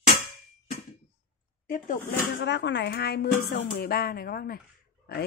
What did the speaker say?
Tiếp tục lên cho các bác con này 20 sâu 13 này các bác này. Đấy.